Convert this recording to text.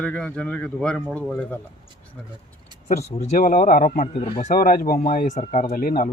ಜನರಿಗೆ ದುಬಾರಿ ಮಾಡೋದು ಒಳ್ಳೆಯದಲ್ಲ. ಸರ್, ಸುರ್ಜೇವಾಲ ಅವರು ಆರೋಪ ಮಾಡ್ತಿದ್ರು, ಬಸವರಾಜ ಬೊಮ್ಮಾಯಿ ಸರ್ಕಾರದಲ್ಲಿ.